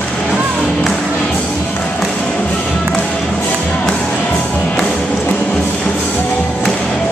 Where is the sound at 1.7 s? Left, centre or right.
Left.